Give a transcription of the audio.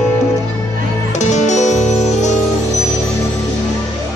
(no speech)